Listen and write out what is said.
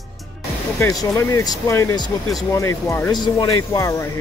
Okay, so let me explain this with this 1/8 wire. This is a 1/8 wire right here.